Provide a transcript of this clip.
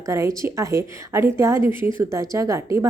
करायची आहे आणि त्या दिवशी सुताच्या गाठी.